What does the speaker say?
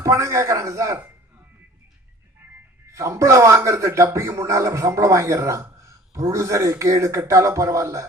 பணம் கேட்குறாங்க சார். சம்பளம் வாங்குறது டப்பிக்கு முன்னால் சம்பளம் வாங்கிடுறான். ப்ரொடியூசர் கேடு கெட்டாலும் பரவாயில்ல.